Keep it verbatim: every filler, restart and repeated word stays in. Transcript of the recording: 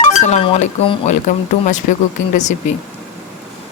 আসসালামু আলাইকুম, welcome to Masfia cooking recipe.